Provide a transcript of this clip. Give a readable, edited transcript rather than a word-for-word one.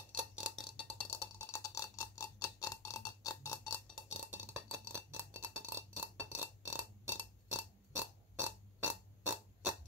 (no speech)